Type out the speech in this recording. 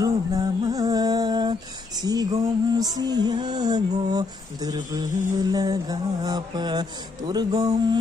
Nama sigom siyango dírbí légapé turgom.